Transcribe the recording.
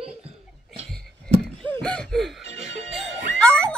Oh.